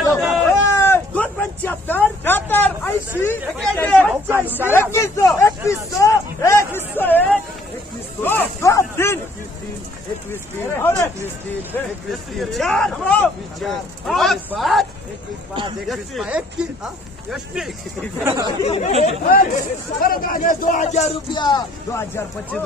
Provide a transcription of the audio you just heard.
275, 76, 80, 85, 8100, 2100, 2101, 2100, 2, 3, 21 3, 21 3, 21 3, 4, 21 4, 5, 21 5, 21 5, 21. परत आगे 2000 रुपया, 2025.